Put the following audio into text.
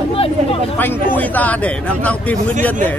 Phanh phui ra để làm sao tìm nguyên nhân để.